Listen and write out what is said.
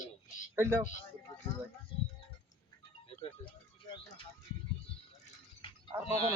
Fail দাও। আর কখন?